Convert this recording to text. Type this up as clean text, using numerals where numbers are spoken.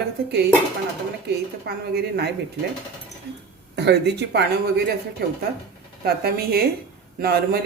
कसं केळीचं पान, आता मला केळीचं पान वगैरे नाही भेटलं आहे, हळदीची पानं वगैरे असं ठेवतात. तर आता मी हे नॉर्मली.